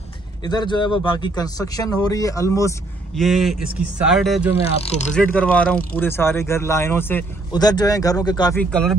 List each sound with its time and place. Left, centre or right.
0.4 s speech: centre
4.6 s speech: centre
5.1 s speech: centre